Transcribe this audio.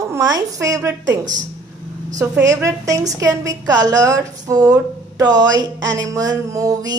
My favorite things. So favorite things can be color, food, toy, animal, movie.